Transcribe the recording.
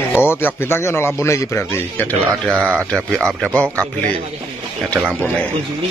Oh, tiap bintang iki ono lampune iki berarti. Ada apa kabel. Ada lampune.